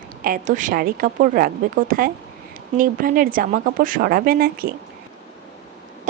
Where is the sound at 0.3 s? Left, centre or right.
Right.